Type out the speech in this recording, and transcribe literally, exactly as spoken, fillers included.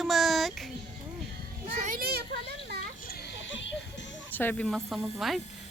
Şöyle yapalım mı? Şöyle bir masamız var.